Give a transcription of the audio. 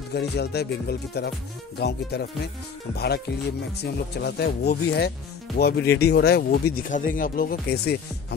गाड़ी चलता है बंगाल की तरफ, गांव की तरफ में भाड़ा के लिए मैक्सिमम लोग चलाता है, वो भी है, वो अभी रेडी हो रहा है, वो भी दिखा देंगे आप लोगों को कैसे हम।